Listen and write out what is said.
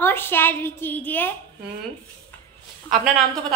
और शेयर भी कीजिए। अपना नाम तो बता।